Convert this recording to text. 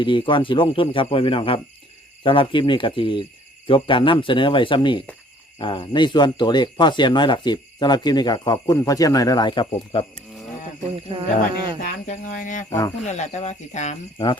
ดีๆก่อนสิลงทุนครับพ่อแม่พี่น้องครับ สำหรับคลิปนี้ก็ที่จบการนำเสนอไว้ซ้ำนี้ ในส่วนตัวเลขพ่อเซียนน้อยหลักสิบสำหรับคลิปนี้ก็ขอบคุณพ่อเซียนน้อยหลายๆครับผมครับ ขอบคุณค่ะ แล้ววันนี้ถามจักหน่อยเนี่ยขอบคุณแล้วล่ะแต่ว่าสิถาม เอา